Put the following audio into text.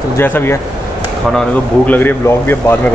तो जैसा भी है खाना आने तो भूख लग रही है, ब्लॉग भी अब बाद में।